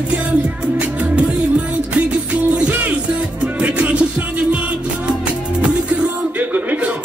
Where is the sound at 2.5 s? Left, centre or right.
Right.